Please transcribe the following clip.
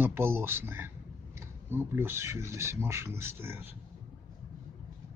Однополосные. Ну, плюс еще здесь и машины стоят.